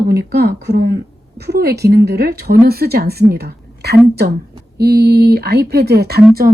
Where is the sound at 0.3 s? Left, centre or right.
Right.